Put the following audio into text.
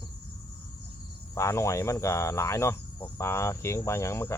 ปลาหน่อยมันก็หลายเนาะพวกปลาเข็งปลาหยังมันก็